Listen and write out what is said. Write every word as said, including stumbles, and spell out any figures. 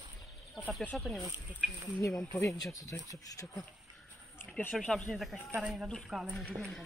A ta pierwsza to nie wiem, czy to jest. Nie mam pojęcia, co to jest za przyczepa. Pierwsza myślałam, że to jest jakaś stara nienadówka, ale nie wygląda.